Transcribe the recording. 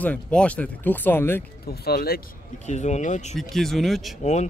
Boshini ayting. 90lik. 90lik 213 213 10.